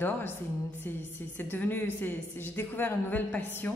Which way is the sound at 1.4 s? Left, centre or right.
Left.